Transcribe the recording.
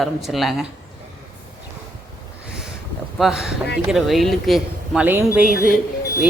ஆரம்பிச்சிடலாங்க. அப்பா, அடிக்கிற வெயிலுக்கு மழையும் பெய்யுது.